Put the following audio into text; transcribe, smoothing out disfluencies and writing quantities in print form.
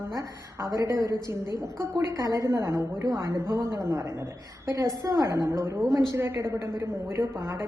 അവരുടെ ഒരു ചിന്തയും ഒക്കെ കൂടി കലരുന്നതാണ് ഓരോ അനുഭവങ്ങളെന്ന് പറയുന്നത്. അപ്പോൾ രസമാണ് നമ്മൾ ഓരോ മനുഷ്യരായിട്ട് ഇടപെടുമ്പോഴും ഓരോ പാഠം.